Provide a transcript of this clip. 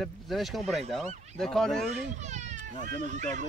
زمش کن بریم ده. ده کار نروری؟ نه، زمش تا بریم.